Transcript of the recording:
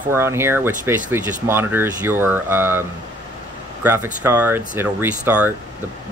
On here, which basically just monitors your graphics cards. It'll restart the